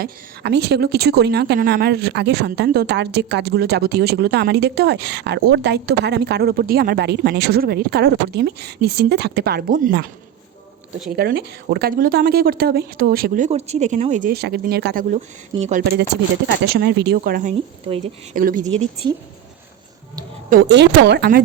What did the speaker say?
আমি সেগুলো কিছুই করি না, কেননা আমার আগে সন্তান, তো তার যে কাজগুলো যাবতীয় সেগুলো তো আমারই দেখতে হয়। আর ওর দায়িত্বভার আমি কারোর ওপর দিয়ে, আমার বাড়ির মানে শ্বশুর বাড়ির কারোর ওপর দিয়ে আমি নিশ্চিন্তে থাকতে পারবো না। তো সেই কারণে ওর কাজগুলো তো আমাকেই করতে হবে, তো সেগুলোই করছি। দেখে নাও, এই যে আগের দিনের কাঁথাগুলো নিয়ে কলপারে যাচ্ছি ভেজাতে। কাচার সময় ভিডিও করা হয়নি, তো এই যে এগুলো ভিজিয়ে দিচ্ছি। তো এরপর আমার